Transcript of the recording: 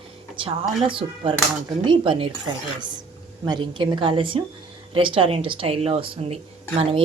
చాలా సూపర్గా ఉంటుంది పన్నీర్ ఫ్రైడ్ రైస్. మరి ఇంకెందుకు ఆలస్యం, రెస్టారెంట్ స్టైల్లో వస్తుంది. మనం.